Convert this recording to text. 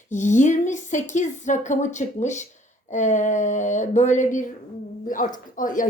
28 rakamı çıkmış. Böyle bir artık.